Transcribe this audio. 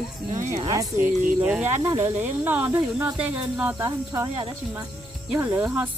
Á xì lỡ thì ăn nó lỡ lấy nó thôi nó tê nó ta không cho ya đó mà. Do lỡ họ.